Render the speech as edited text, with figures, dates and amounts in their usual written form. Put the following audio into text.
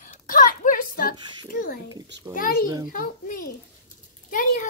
Cut, we're stuck. Oh, shit. Too late. I keep spelling Daddy, help me. Daddy, help.